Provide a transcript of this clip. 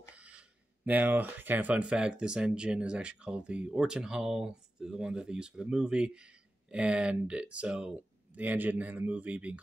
Now, kind of fun fact, this engine is actually called the Orton Hall, the one that they use for the movie. And so the engine in the movie being